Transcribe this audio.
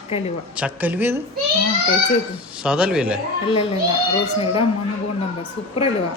കലുവ. ചക്കലുവ ഇത്? ആ, കഴിച്ചു നോക്ക്. സാധാ അലുവയല്ലേ? അല്ല അല്ല അല്ല, റോസ്മിയുടെ അമ്മ ഒന്ന് കൊണ്ടുവന്ന സൂപ്പർ അലുവ.